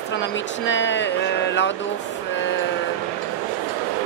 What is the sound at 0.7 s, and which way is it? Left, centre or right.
Speech, left.